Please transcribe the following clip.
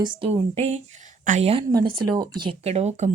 చూస్తూ ఉంటే అయాన్ మనసులో ఎక్కడో ఒక.